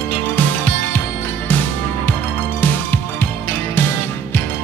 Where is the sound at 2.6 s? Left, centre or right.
Left.